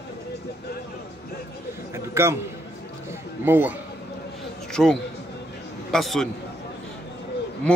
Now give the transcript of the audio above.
I become more strong person.